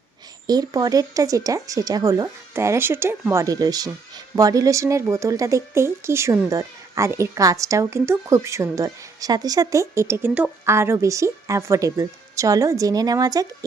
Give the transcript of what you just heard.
এর পরেরটা যেটা, সেটা হলো প্যারাশুটের body lotion. Body লোশনের বোতলটা দেখতেই কি সুন্দর, আর এর কাজটাও কিন্তু খুব সুন্দর। সাথে সাথে এটা কিন্তু আরও বেশি অ্যাফোর্ডেবল। চলো জেনে নেওয়া যাক।